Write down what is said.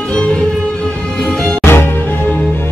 (no speech)